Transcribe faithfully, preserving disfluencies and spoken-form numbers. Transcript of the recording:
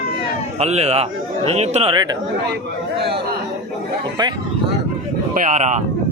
పర్లేదా? ఏం చెప్తున్నావు రేటు? ముప్పై ముప్పై ఆరా?